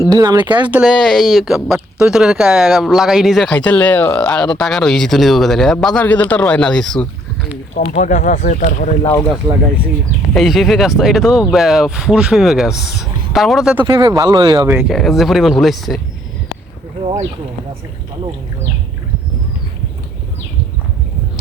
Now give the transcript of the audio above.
দিন আপনি ক্যাশ দিলে এই তরি তরি লাগাই নিজে খাইতে টাকা রয়ে যেত নিজে, বাজার গেলে তো রয় না কিছু। এই কম্ফা গাছ আছে, তারপরে লাউ গাছ লাগাইছি। এই পেঁপে গাছ তো, এটা তো পুরুষ পেঁপে গাছ, তারপরে তো এত পেঁপে ভালোই হবে যে পরিমাণ ফুল এসছে। হয় তো গাছে ভালো হয়েছে।